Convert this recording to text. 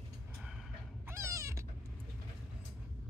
(no speech)